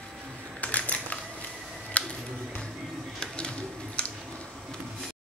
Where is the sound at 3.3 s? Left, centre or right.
Left.